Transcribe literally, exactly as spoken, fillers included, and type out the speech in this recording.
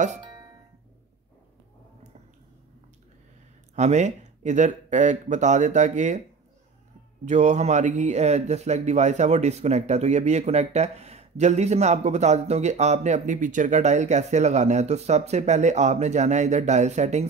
हमें इधर बता देता कि जो हमारी just like device है वो डिस्कनेक्ट है, तो ये भी ये कनेक्ट है। जल्दी से मैं आपको बता देता हूँ कि आपने अपनी पिक्चर का डायल कैसे लगाना है। तो सबसे पहले आपने जाना है इधर डायल सेटिंग्स।